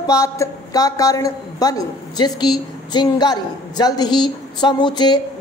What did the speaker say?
पात का कारण बनी, जिसकी चिंगारी जल्द ही समूचे।